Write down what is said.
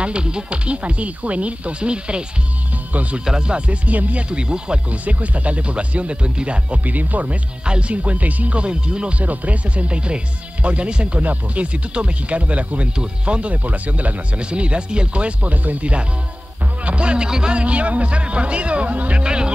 De Dibujo Infantil y Juvenil 2003. Consulta las bases y envía tu dibujo al Consejo Estatal de Población de tu entidad o pide informes al 5521-0363. Organizan CONAPO, Instituto Mexicano de la Juventud, Fondo de Población de las Naciones Unidas y el COESPO de tu entidad. Apúrate, compadre, que ya va a empezar el partido. Ya trae los